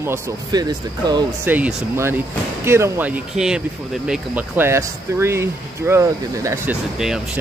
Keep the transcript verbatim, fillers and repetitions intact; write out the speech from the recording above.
Muscle Fit is the code. Save you some money. Get them while you can before they make them a class three drug, and then that's just a damn shame.